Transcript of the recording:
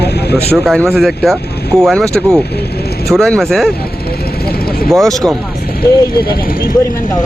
দর্শক, আইন মাছের একটা কো, আইন মাছটা কো, ছোট আইন মাছ, হ্যাঁ, বয়স কম। এই যে দেখেন কি পরিমাণ।